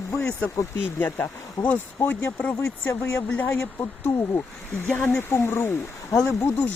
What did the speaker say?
Високо піднята. Господня правиця виявляє потугу. Я не помру, але буду.